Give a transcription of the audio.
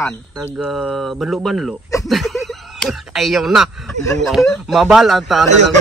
Taga banlo-banlo. Ayaw na. Buang. Mabal ata na lang.